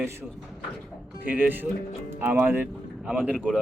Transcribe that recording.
এসো, ফিরে এসো আমাদের গোলা।